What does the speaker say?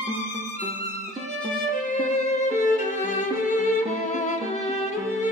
(no speech)